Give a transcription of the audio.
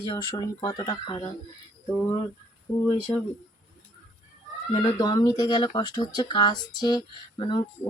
যে ওর শরীর কতটা খারাপ। তো ওর পুরো এইসব মানে দম নিতে গেলে কষ্ট হচ্ছে, কাশছে, মানে।